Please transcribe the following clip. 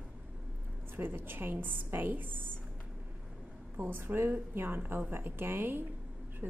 Through the chain space, pull through, yarn over again, through.